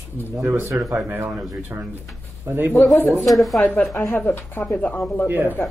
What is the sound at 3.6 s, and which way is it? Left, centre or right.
Speech, left.